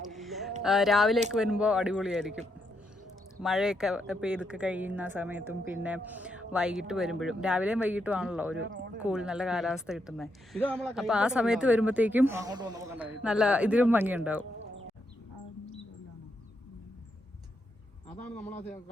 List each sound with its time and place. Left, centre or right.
0.1 s a sound: centre
0.6 s speech: centre
3.4 s speech: centre
8.5 s speech: right
9.0 s speech: centre
18.3 s speech: centre